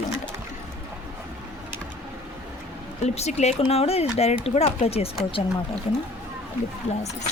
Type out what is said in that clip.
Lipstick లేకున్నా కూడా direct కూడా అప్లై చేసుకోవచ్చు అనమాట, ఓకేనా? Lip glosses.